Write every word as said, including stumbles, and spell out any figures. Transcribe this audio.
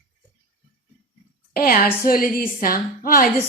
Eğer söylediysem haydi.